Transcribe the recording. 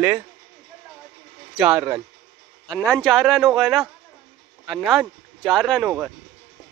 ले 4 run. Annan 4 run हो गए ना, अन्नान 4 रन हो गए।